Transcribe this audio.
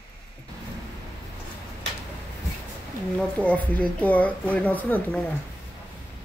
Nó tua office tua ua no xwb na tus no na.